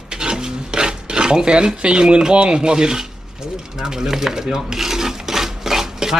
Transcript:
240,000 ฟองว่าผิด โอ้น้ำมันเริ่มเดือดแล้วพี่น้อง